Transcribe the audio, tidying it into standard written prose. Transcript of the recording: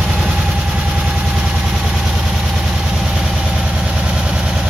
(no speech)